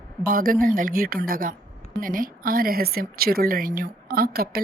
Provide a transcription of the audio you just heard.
ഭാഗങ്ങൾ നൽകിയിട്ടുണ്ടാകാം. അങ്ങനെ ആ രഹസ്യം ചുരുളഴിഞ്ഞു. ആ കപ്പൽ.